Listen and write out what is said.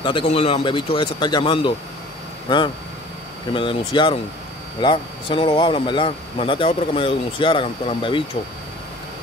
Date con el lambebicho ese, estar llamando. ¿Ah? Que me denunciaron, ¿verdad? Eso no lo hablan, ¿verdad? Mandate a otro que me denunciara, canto lambebicho.